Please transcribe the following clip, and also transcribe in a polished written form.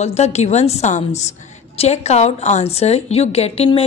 The given sums. Check out answer you get in.